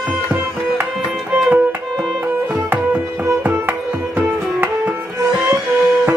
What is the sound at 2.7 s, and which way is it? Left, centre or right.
Music, centre.